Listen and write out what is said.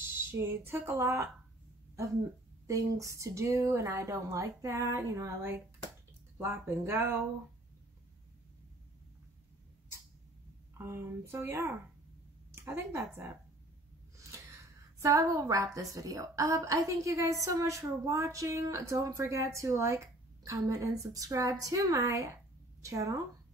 She took a lot of things to do, and I don't like that. You know, I like flop and go. So yeah, I think that's it. So I will wrap this video up. I thank you guys so much for watching. Don't forget to like, comment, and subscribe to my channel.